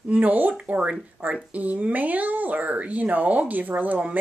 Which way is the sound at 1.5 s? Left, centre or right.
Right.